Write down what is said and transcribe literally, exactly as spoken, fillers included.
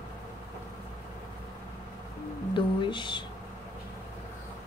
Dois.